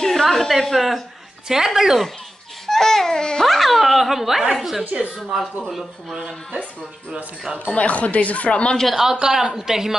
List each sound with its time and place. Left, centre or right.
0.0 s a woman's voice: centre
1.5 s speech: centre
2.6 s speech: centre
3.4 s speech: centre
7.6 s speech: left
9.0 s speech: centre